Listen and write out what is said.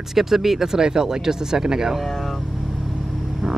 Skips a beat. That's what I felt like just a second ago. Yeah.